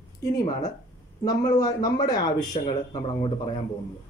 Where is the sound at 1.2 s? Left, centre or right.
Centre.